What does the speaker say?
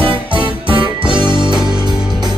(no speech)